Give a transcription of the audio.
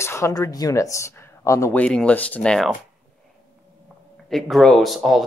600 units on the waiting list now. It grows all the